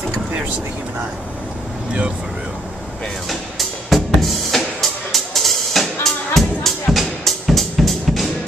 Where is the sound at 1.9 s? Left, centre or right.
Right.